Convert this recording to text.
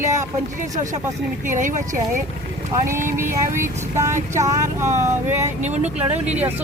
गेल्या 45 वर्षापासून मी ती रहिवासी आहे आणि मी यावेळी सुद्धा चार वेळा निवडणूक लढवलेली असून.